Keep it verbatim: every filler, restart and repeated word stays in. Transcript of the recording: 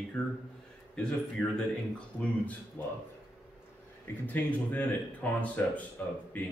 Is a fear that includes love. It contains within it concepts of being